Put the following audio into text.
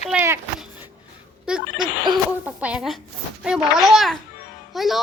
แปลก ตึกตึกโอ้ยแปลกๆนะไม่บอกว่าแล้วอ่ะเฮ้ยโล